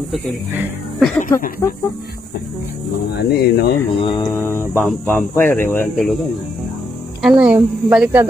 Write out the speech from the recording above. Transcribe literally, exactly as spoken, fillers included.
Mga ano eh, no? Mga vamp- vampire eh, walang tulugan. Ano yun? Baliktad.